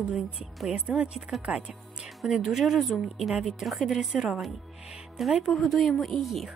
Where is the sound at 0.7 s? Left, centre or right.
Right.